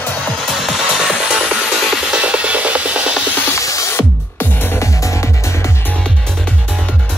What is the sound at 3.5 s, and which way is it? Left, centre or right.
Music, left.